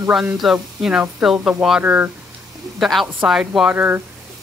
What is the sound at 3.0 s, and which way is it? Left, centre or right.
Speech, centre.